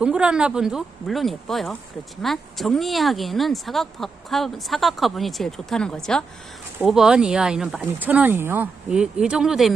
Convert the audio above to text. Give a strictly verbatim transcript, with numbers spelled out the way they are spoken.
동그란 화분도 물론 예뻐요. 그렇지만 정리하기에는 사각, 사각 화분이 제일 좋다는 거죠. 오 번 이 아이는 만 이천 원이에요. 이, 이 정도 되면.